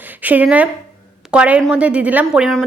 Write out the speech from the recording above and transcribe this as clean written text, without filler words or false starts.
সেই জন্য কড়াইয়ের মধ্যে দিয়ে দিলাম পরিমাণ।